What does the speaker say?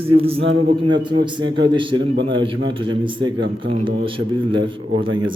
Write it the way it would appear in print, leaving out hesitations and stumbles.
Yıldızname bakımı yaptırmak isteyen kardeşlerim bana Ercüment Hocam Instagram kanalından ulaşabilirler. Oradan.